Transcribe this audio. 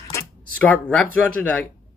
Scarp wraps around your neck.